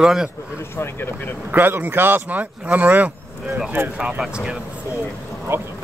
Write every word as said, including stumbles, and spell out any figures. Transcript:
On you. We're just trying to get a bit of Great looking cars, mate. Unreal. The whole car back together before Rocky.